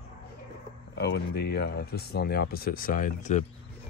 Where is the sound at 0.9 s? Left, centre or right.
Left.